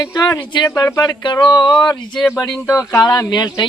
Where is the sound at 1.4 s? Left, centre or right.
Left.